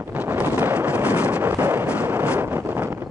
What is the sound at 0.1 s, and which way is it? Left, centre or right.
Wind noise, right.